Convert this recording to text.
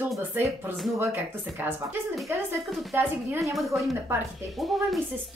Да се празнува, както се казва. Честно да ви кажа, след като тази година няма да ходим на партита и клубове, ми се